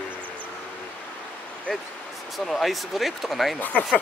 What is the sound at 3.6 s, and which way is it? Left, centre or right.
Speech, left.